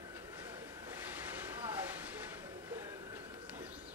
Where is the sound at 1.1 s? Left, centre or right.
Centre.